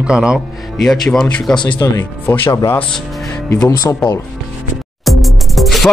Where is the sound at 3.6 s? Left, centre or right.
Left.